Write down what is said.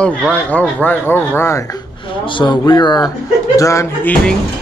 All right, all right, all right. So we are done eating.